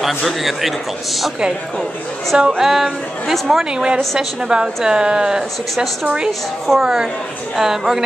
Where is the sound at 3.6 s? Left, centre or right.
Centre.